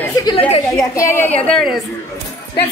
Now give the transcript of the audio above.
If you look at it, yeah, there it is. That's